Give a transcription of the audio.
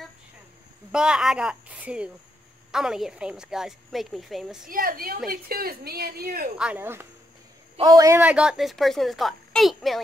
But I got 2. I'm gonna get famous, guys. Make me famous. Yeah, the only two is me and you. I know. Oh, and I got this person that's got 8 million.